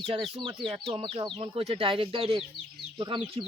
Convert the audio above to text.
বিচারের সময় এত আমাকে অপমান করেছে ডাইরেক্ট ডাইরেক্ট, তোকে আমি কি।